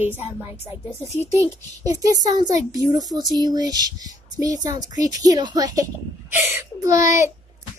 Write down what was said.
Have mics like this. If this sounds like beautiful to you-ish, to me it sounds creepy in a way. But